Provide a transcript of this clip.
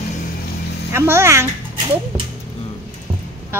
Ông mới ăn bún. Ừ.